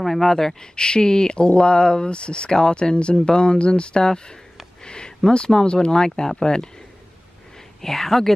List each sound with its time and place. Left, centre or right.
0.0 s speech: centre
0.6 s speech: left
4.0 s speech: left
7.8 s speech: centre